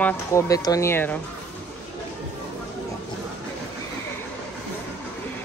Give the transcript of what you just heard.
Cu o betonieră.